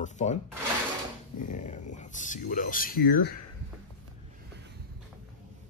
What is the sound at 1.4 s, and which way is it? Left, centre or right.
Speech, left.